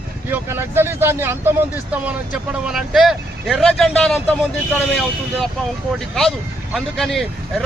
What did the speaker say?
ఈ యొక్క నక్సలిజాన్ని అంతమొందిస్తామని చెప్పడం అని అంటే ఎర్ర జెండాను అంతమొందించడమే అవుతుంది తప్ప ఇంకోటి కాదు. అందుకని ఎర్ర